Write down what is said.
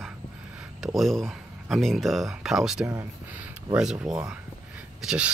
The oil, I mean the power steering reservoir. It's just